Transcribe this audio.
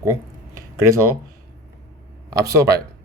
그래서 앞서